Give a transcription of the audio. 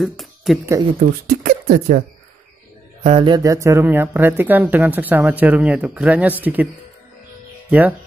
Sedikit kayak gitu, sedikit saja. Nah, lihat ya jarumnya, perhatikan dengan seksama jarumnya itu geraknya sedikit ya.